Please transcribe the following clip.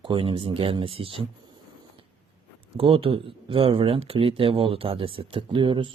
Coin'imizin gelmesi için. Go to Server and create a wallet adresi tıklıyoruz.